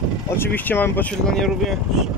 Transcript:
Oczywiście mamy podświetlenie również.